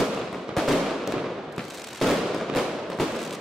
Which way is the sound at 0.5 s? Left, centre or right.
Centre.